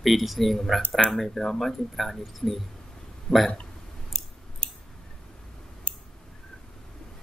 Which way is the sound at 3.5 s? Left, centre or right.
Left.